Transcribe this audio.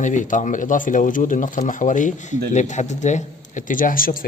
طبعا بالإضافة لوجود النقطة المحورية اللي بتحدد اتجاه الشطفة.